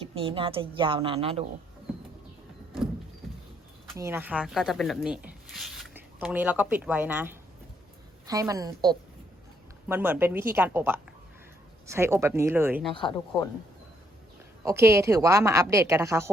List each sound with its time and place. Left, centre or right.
0.0 s a woman's voice: centre
3.9 s a woman's voice: centre
12.9 s speech: centre
14.6 s a woman's voice: centre